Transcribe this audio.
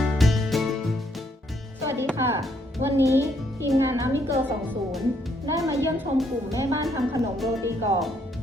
สวัสดีค่ะ วันนี้ทีมงาน Army Girl 20 ได้มาเยี่ยมชมกลุ่มแม่บ้านทำขนมโรตีกรอบ